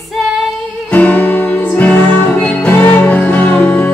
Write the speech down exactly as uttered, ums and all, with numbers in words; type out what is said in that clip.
Say, Home is where we never come.